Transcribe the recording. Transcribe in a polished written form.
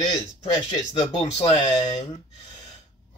Is Precious the Boomslang.